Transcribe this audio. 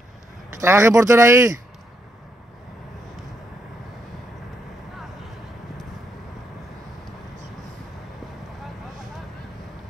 Que trabaje portero ahí.